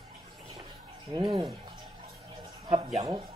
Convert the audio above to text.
Hấp dẫn.